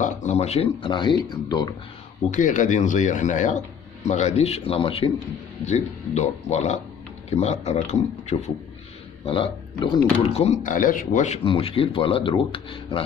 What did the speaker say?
La machine راهي تدور، وكي غادي نزير هنايا ما غاديش la machine تزيد تدور. Voilà كيما راكم تشوفوا. Voilà دوك نقول لكم علاش واش مشكل. Voilà دروك.